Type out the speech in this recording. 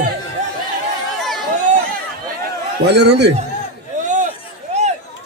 ವಾಲ್ಯಾರನ್ರಿ.